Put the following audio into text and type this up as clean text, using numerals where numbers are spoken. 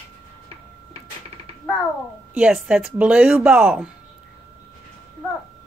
Ball. Yes, that's blue ball. Ball.